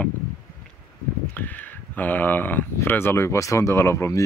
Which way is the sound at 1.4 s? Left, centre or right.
Left.